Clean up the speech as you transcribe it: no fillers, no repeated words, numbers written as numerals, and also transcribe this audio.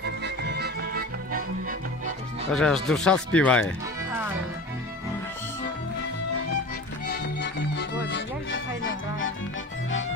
Каже, аж душа співає. Боже, як же файно грає.